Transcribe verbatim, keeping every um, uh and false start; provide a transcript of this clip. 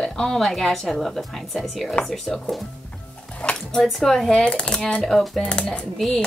Oh my gosh, I love the Pint Size Heroes. They're so cool. Let's go ahead and open these.